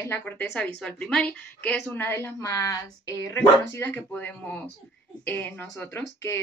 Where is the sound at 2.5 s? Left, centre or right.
Left.